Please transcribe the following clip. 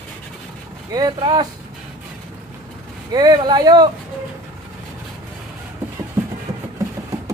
Okay, atras. Okay, malayo.